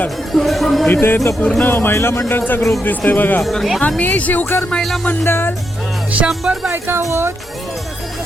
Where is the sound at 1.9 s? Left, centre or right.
Left.